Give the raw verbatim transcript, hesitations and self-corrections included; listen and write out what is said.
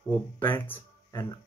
will bat an